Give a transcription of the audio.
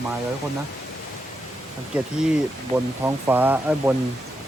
มาแล้วทุกคนนะ สังเกตที่บนท้องฟ้าไอ้ยบน